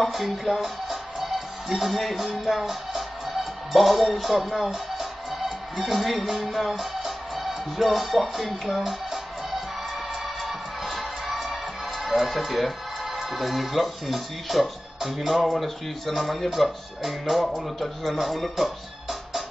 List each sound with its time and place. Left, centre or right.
0.0 s music: centre
1.7 s speech: centre
4.7 s music: centre
8.7 s speech: centre
10.2 s music: centre
12.0 s speech: centre
15.6 s music: centre
17.7 s speech: centre